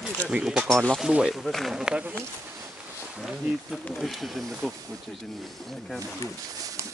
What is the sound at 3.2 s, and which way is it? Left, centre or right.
Speech, centre.